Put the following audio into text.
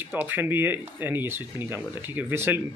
Option भी है, नहीं ये स्विच भी नहीं काम करता, ठीक है। विसल।